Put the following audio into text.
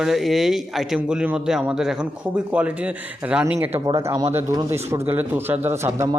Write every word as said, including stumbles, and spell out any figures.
এই আইটেমগুলির মধ্যে আমাদের এখন খুবই কোয়ালিটি রানিং একটা প্রোডাক্ট আমাদের দুরন্ত স্পোর্টস গ্যালারি তুষার দ্বারা সাদ্দাম।